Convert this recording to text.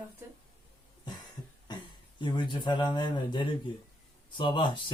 Yaptı. İpucu falan verme. Derim ki sabah.